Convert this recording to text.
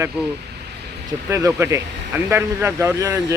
చెప్పేది ఒకటే, అందరి మీద దౌర్జన్యం.